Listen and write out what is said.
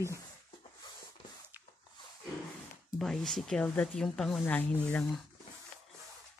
Bicycle that yung pangunahin nilang.